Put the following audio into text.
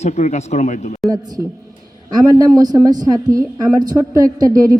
সেক্টরে কাজ করার মাধ্যমে। জানাচ্ছি। আমার নাম মোসাম্মদ সাথী। আমার ছোট্ট একটা ডেয়ারি।